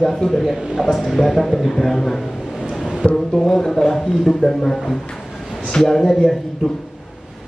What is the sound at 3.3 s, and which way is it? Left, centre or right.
A man's voice, centre.